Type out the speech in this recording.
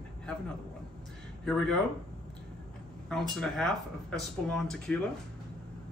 Have another one. Here we go. Ounce and a half of Espolon tequila.